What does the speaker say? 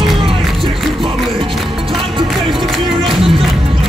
Alright, Czech Republic! Time to face the fear of the.